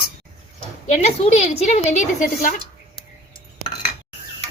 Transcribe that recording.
எண்ணெய் சூடு ஏறிச்சு, நம்ம வெந்தயத்தை சேர்த்துக்கலாம்.